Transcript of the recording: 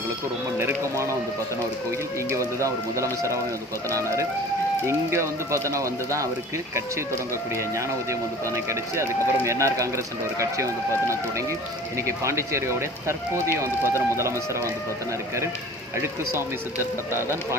ரொம்ப நெருக்கமான வந்து பார்த்தோன்னா ஒரு கோயில். இங்கே வந்து தான் அவர் முதலமைச்சராகவும் வந்து பார்த்தோன்னா ஆனார். இங்கே வந்து பார்த்தோன்னா வந்து தான் அவருக்கு கட்சி தொடங்கக்கூடிய ஞான உதயம் வந்து பார்த்தோன்னா கிடச்சி, அதுக்கப்புறம் என்ஆர் காங்கிரஸ் என்ற ஒரு கட்சியை வந்து பார்த்தோன்னா தொடங்கி இன்றைக்கி பாண்டிச்சேரியோடைய தற்போதைய வந்து பார்த்தோன்னா முதலமைச்சராக வந்து பார்த்தோன்னா இருக்கார். அழுக்குசாமி சித்தர் தாத்தா தான்.